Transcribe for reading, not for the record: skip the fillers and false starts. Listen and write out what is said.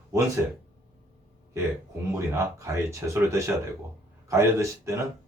원색의 곡물이나 과일, 채소를 드셔야 되고 과일을 드실 때는